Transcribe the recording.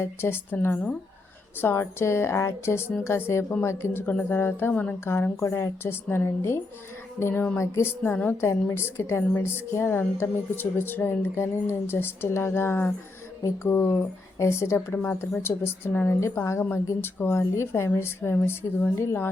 Add చేస్తున్నాను. Salt add చేసిన కాసేపు మగ్గించుకున్న తర్వాత మనం కారం కూడా యాడ్ చేస్తున్నానండి. నేను మగ్గిస్తున్నాను 10 మినిట్స్కి 10 మినిట్స్కి. అదంతా మీకు చూపించడం ఎందుకని నేను జస్ట్ ఇలాగా మీకు వేసేటప్పుడు మాత్రమే చూపిస్తున్నానండి. బాగా మగ్గించుకోవాలి 5 మినిట్స్కి 5 మినిట్స్కి. ఇదిగోండి.